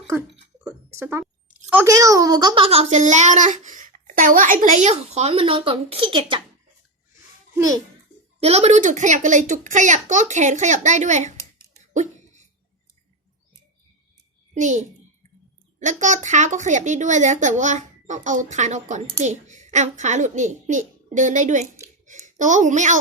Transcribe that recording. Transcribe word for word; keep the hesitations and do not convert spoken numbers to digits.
ก่อนกด stop โอเคก็ผมก็ประกอบเสร็จแล้วนะ แต่ว่าไอ้ player ขอให้มันนอนก่อนขี้เกียจจับ นี่ เดี๋ยวเรามาดูจุดขยับกันเลย จุดขยับก็แขนขยับได้ด้วย อุ้ย นี่ แล้วก็เท้าก็ขยับได้ด้วยนะแต่ว่าต้องเอาฐานออกก่อน นี่อ้าวขาหลุดนี่ นี่ เดินได้ด้วย แต่ว่าผมไม่เอา